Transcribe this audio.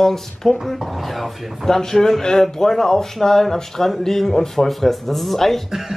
Morgens pumpen. Ja, auf jeden Fall. Dann schön Bräune aufschnallen, am Strand liegen und vollfressen. Das ist eigentlich.